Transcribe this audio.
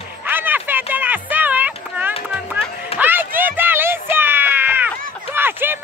É na federação, é? Ai, que delícia! Curte.